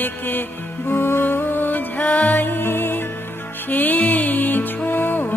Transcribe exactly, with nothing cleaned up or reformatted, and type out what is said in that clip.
কে বুঝাই সেই।